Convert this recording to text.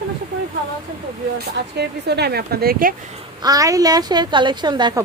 আশা করি ভালো আছেন। তো ভিউয়ার্স, আজকের এপিসোডে আমি আপনাদেরকে আই ল্যাশের কালেকশন দেখাবো।